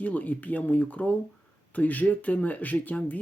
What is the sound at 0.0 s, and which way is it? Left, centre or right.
Speech, left.